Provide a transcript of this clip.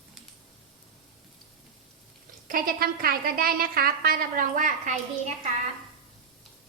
ใครจะทำขายก็ได้นะคะ ป้ารับรองว่าขายดีนะคะ